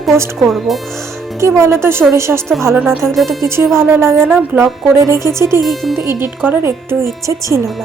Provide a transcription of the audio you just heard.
Post করব। কি বলো তো, শরীর স্বাস্থ্য ভালো না থাকলে তো কিছুই ভালো লাগে না। ব্লগ করে রেখেছি ঠিকই, কিন্তু এডিট করার একটু ইচ্ছে ছিল না।